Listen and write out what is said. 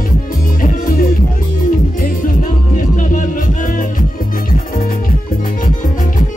En su gran fiesta patronal.